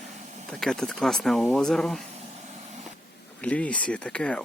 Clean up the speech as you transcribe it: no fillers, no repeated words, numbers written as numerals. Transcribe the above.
Таке тут класне озеро. В лісі таке.